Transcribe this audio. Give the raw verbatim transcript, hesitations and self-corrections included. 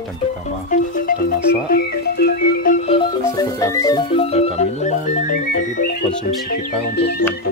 Dan kita maaf dan masak seperti apa sih, ada minuman, jadi konsumsi kita untuk.